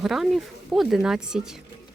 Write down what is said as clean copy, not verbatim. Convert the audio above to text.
Грамів по 11.